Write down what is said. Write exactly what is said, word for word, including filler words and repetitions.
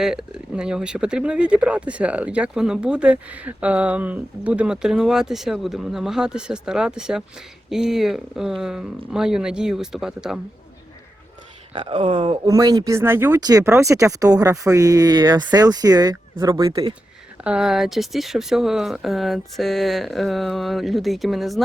На нього ще потрібно відібратися. Як воно буде, ем, будемо тренуватися, будемо намагатися, старатися і е, маю надію виступати там. Е, У Мені пізнають, просять автографи, селфі зробити. А частіше всього е, це е, люди, які мене знають.